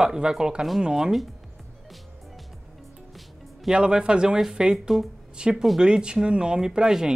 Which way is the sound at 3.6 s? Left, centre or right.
Centre.